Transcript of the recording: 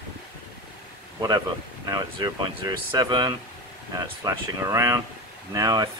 Whatever. Now it's 0.07. Now it's flashing around. Now I